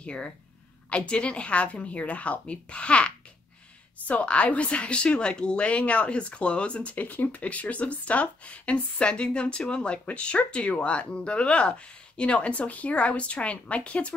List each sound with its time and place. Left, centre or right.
0.0 s speech: left
4.1 s speech: left